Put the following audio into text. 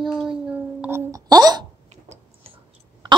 어?